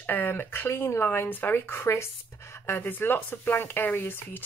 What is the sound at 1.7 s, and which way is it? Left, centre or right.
Speech, left.